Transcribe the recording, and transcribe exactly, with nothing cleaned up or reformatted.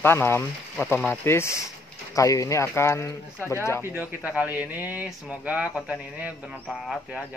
Tanam, otomatis kayu ini akan berjamur. Video kita kali ini, semoga konten ini bermanfaat ya.